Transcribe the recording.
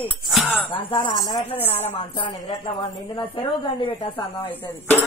కంచాన అన్నం ఎట్లా తినాలి, మంచాన నిద్ర ఎట్లా పోవాలి, నిండిన చెరువు గండి పెట్టేస్తే అన్నం అవుతుంది.